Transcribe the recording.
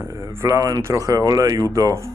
Wlałem trochę oleju do